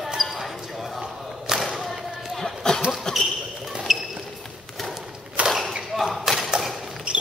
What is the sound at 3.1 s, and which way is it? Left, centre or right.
Basketball bounce, left.